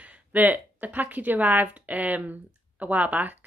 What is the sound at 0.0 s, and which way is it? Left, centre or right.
A woman's voice, right.